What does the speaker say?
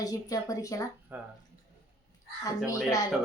स्कॉलरशिपच्या परीक्षेला. आणि मी इकडे आलो.